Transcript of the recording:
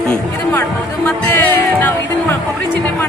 ಇದು ಮಾಡ್ಬೋದು. ಮತ್ತೆ ನಾವು ಇದನ್ನ ಕೊಬ್ಬರಿ ಚಿನ್ನೆ.